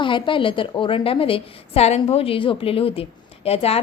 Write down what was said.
बाहेर पाहिलं तर ओरंड्यामध्ये सारंग भाऊजी झोपलेले होते. याचा.